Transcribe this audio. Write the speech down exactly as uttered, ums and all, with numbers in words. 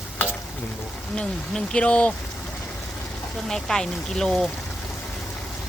หนึ่งโล หนึ่งหนึ่งกิโล เครื่องในไก่หนึ่งกิโล